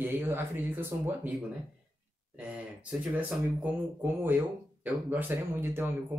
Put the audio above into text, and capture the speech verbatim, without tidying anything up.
Eu acredito que eu sou um bom amigo, né? É, se eu tivesse um amigo como, como eu, eu gostaria muito de ter um amigo como